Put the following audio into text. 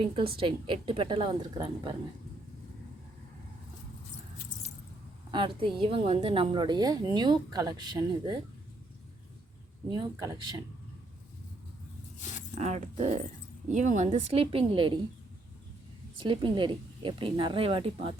ஃபிங்கிள்ஸ்டைன் 8 பெட்டலாக வந்திருக்கிறாங்க பாருங்கள். அடுத்து இவங்க வந்து நம்மளுடைய நியூ கலெக்ஷன், இது நியூ கலெக்ஷன். அடுத்து இவங்க வந்து sleeping lady. Sleeping lady எப்படி நிறைய வாட்டி பார்த்து.